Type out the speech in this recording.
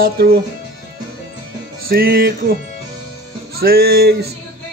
4, 5, 6.